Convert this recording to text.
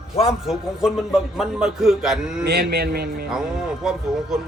ความสุขของคนมันบ่คือกัน แม่นแม่นแม่นแม่น เอาความสุขของคน